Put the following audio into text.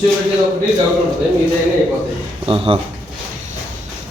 కూర్చోబెట్టేది ఒకటి డౌట్ ఉంటుంది, మిగతా అయిపోతాయి. ఆహా.